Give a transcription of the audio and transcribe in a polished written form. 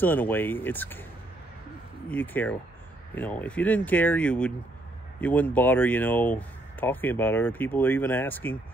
Still, in a way, it's, you care. You know, if you didn't care, you wouldn't bother, you know, talking about other people or even asking.